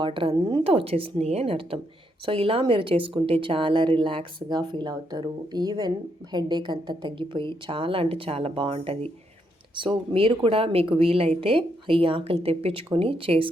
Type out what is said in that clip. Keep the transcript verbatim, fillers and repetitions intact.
Water అంతా వచ్చేసింది అని అర్థం. సో ఇలా మీరు చేసుకుంటే చాలా రిలాక్స్గా ఫీల్ అవుతారు. ఈవెన్ హెడేక్ అంతా తగ్గిపోయి చాలా అంటే చాలా బాగుంటుంది. సో మీరు కూడా మీకు వీలైతే ఈ ఆకులు తెప్పించుకొని చేసుకో.